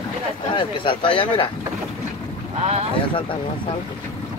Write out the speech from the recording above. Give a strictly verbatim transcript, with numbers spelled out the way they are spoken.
Ah, el que saltó allá, mira. Allá saltan más alto.